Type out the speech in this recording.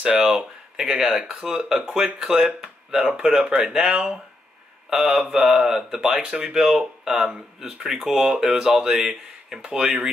So I think I got a quick clip that I'll put up right now of the bikes that we built. It was pretty cool. It was all the employee.